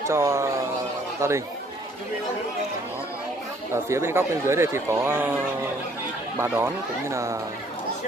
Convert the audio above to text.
Cho gia đình. Đó. Ở phía bên góc bên dưới đây thì có bà đón cũng như là.